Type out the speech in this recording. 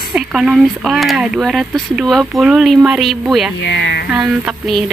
Ekonomis, wah, 225.000 ya. Iya. Mantap nih.